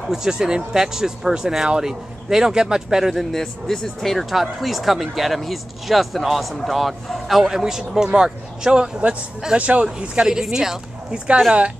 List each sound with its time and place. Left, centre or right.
0.1 s speech: centre
3.3 s speech: centre
9.6 s speech: right
9.9 s speech: centre